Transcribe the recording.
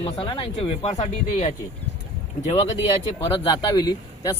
मसाला ना यांच्या व्यापारसाठी ते यायचे. जेव्हा कधी यायचे, परत जाता वेळी त्या.